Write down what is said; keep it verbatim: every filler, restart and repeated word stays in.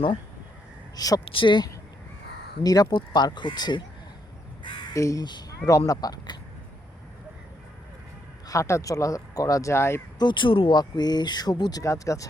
সবচেয়ে নিরাপদ পার্ক হচ্ছে এই রমনা পার্ক। হাঁটা চলা করা যায়, প্রচুর ওয়াকওয়ে, সবুজ গাছগাছালি।